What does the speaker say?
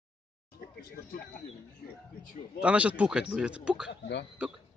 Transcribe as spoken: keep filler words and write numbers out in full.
Она сейчас пукать будет. Пук. Да? Пук.